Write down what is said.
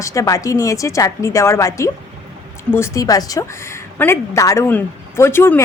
5টা বাটি নিয়েছে, চাটনি দেওয়ার বাটি, বুঝতেই পারছো, মানে দারুণ, প্রচুর।